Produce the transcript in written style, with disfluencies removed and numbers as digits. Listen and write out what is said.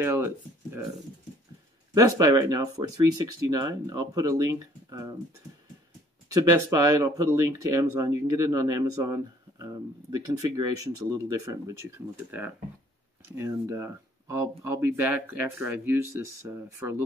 At Best Buy right now for $369. I'll put a link to Best Buy, and I'll put a link to Amazon. You can get it on Amazon. The configuration's a little different, but you can look at that. And I'll be back after I've used this for a little.